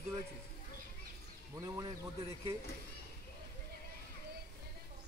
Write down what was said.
বুঝতে পেরেছিস? মনে মনের মধ্যে রেখে।